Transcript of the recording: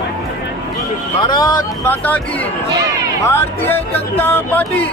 भारत माता की, भारतीय जनता पार्टी।